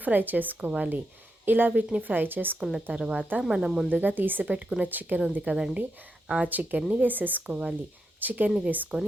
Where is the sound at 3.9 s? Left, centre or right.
Right.